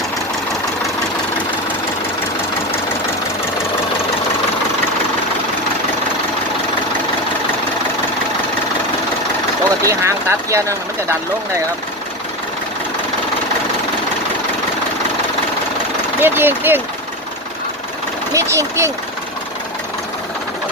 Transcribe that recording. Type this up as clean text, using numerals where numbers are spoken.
ปกติหางตัดเกียร์นึงมันจะดันลงได้ครับ มีดยิงติ้ง มีดยิงติ้ง